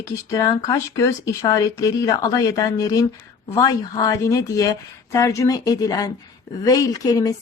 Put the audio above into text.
Çekiştiren kaş göz işaretleriyle alay edenlerin vay haline diye tercüme edilen veil kelimesi.